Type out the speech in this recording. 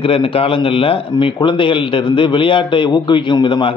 இருக்கிற இந்த காலங்களில் குழந்தைகள்கிட்ட இருந்து விளையாட்டை ஊக்குவிக்கும் விதமாக.